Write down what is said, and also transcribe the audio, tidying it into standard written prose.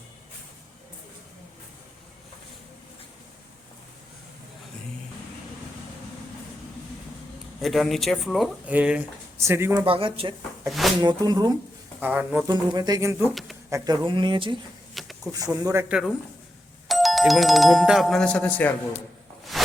এটা নিচে ফ্লোর, সিঁড়িগুলো বাগাচ্ছে। একদম নতুন রুম, আর নতুন রুমেতেই কিন্তু একটা রুম নিয়েছি, খুব সুন্দর একটা রুম, এবং রুমটা আপনাদের সাথে শেয়ার করব।